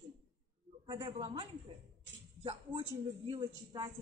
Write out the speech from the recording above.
Когда я была маленькая, я очень любила читать.